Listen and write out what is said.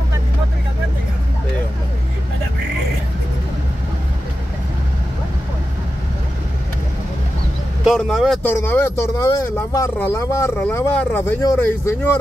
Tornabé, Tornabé, Tornabé, la barra, la barra, la barra, señores y señores.